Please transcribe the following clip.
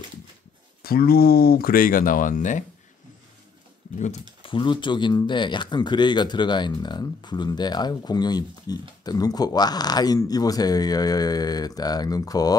Blue gray가 나왔네. 이것도 blue 쪽인데 약간 gray가 들어가 있는 blue인데, 아유, 공룡이 딱 눈코, 와, 이 보세요. 딱 눈코.